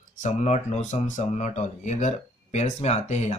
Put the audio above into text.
Some not, no some, some not all, ये अगर pairs में आते हैं।